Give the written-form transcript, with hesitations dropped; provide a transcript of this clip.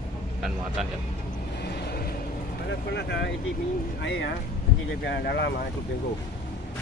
Dan muatan ya. Panas-panas isi minyak air ah, nanti dia punya dalam ah ikut bengkok.